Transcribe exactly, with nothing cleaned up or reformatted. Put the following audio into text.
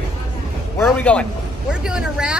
Where are we going? We're doing a raft.